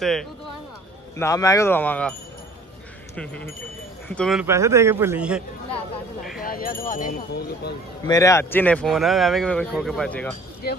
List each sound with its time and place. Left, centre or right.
0.0 s speech: centre
3.2 s a man's voice: centre
6.4 s speech: left
8.1 s speech: centre